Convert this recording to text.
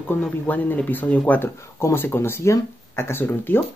Con Obi-Wan en el episodio 4. ¿Cómo se conocían? ¿Acaso era un tío?